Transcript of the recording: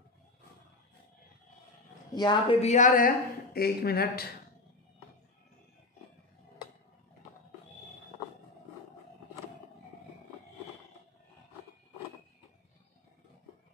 यहाँ पे Br है, एक मिनट।